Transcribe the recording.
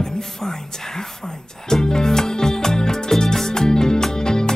Let me find her. Find her.